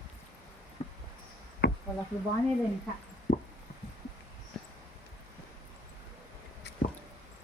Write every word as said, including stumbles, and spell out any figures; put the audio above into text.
వాళ్ళు అసలు బాగానే ఇంకా.